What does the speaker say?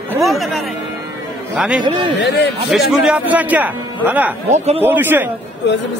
Qani? Nechi pul deyapsiz aka? Mana, qo'l ushlang. O'zimiz.